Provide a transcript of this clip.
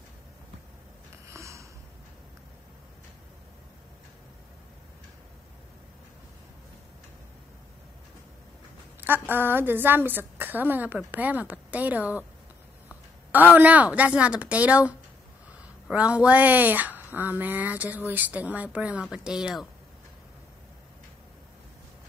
Uh-oh, the zombies are coming. I prepare my potato. Oh no, that's not the potato. Wrong way. Oh man, I just wasted my brain, my potato.